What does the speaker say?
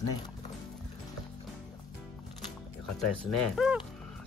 ね。よかったですね。